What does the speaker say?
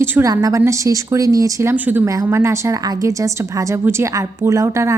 কিছু রান্নাবান্না শেষ করে নিয়েছিলাম, শুধু মেহমান আসার আগে জাস্ট ভাজাভুজি আর পোলাওটা।